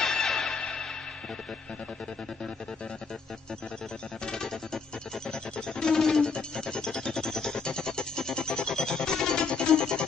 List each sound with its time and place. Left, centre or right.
0.0 s music: centre
0.6 s music: centre
4.3 s music: centre
5.9 s music: centre
6.2 s music: centre